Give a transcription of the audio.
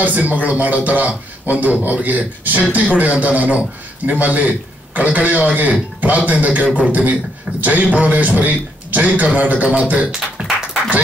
ಸಿನಿಮಾಗಳು ಮಾಡೋ ತರ ಒಂದು ಅವ್ರಿಗೆ ಶಕ್ತಿ ಕೊಡಿ ಅಂತ ನಾನು ನಿಮ್ಮಲ್ಲಿ ಕಳಕಳಿಯಾಗಿ ಪ್ರಾರ್ಥನೆಯಿಂದ ಕೇಳ್ಕೊಳ್ತೀನಿ. ಜೈ ಭುವನೇಶ್ವರಿ, ಜೈ ಕರ್ನಾಟಕ ಮಾತೆ, ಜೈ.